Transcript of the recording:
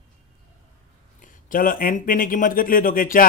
ચાલો, એનપીની કિંમત કેટલી? તો કે 4.